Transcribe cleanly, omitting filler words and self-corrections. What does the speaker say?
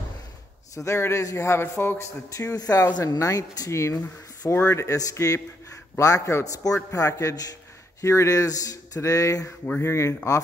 So there it is, you have it, folks, the 2019 Ford Escape Blackout Sport Package. Here it is today. We're here off.